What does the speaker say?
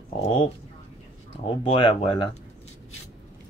Oh. Oh boy, abuela.